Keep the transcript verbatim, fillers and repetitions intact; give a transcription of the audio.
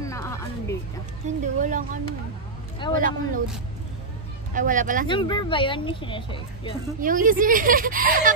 Na ano dito? Hindi, walang ano. Ay, Wala akong load. Ay, wala pala. Number ba yun yung sinesearch yun? Yung user.